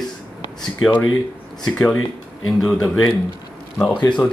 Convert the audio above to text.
Securely into the vein. Now, okay, so.